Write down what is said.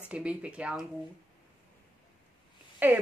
Sitembei peke yangu.